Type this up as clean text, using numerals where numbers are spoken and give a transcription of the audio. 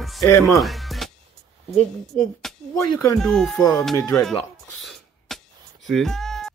Hey man, what you can do for me dreadlocks? See?